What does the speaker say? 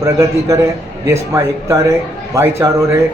પ્રગતિ કરે, દેશમાં એકતા રહે, ભાઈચારો રહે.